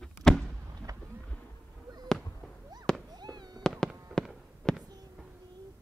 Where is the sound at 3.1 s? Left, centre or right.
Right.